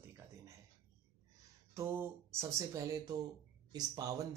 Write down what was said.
का दिन है। तो सबसे पहले तो इस पावन।